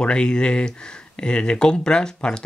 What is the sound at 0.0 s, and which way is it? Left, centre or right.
Speech, left.